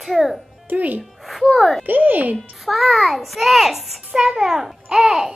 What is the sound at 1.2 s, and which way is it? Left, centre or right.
Speech, centre.